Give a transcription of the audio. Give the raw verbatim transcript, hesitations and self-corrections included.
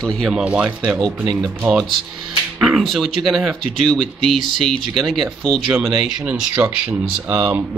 Hear my wife there opening the pods. So what you're gonna have to do with these seeds, you're gonna get full germination instructions um,